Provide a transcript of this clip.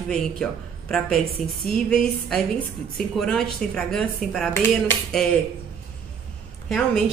Vem aqui, ó, pra peles sensíveis. Aí vem escrito, sem corante, sem fragrância, sem parabenos. Realmente.